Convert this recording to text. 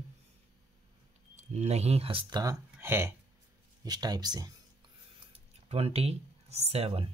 नहीं हंसता है, इस टाइप से। 27।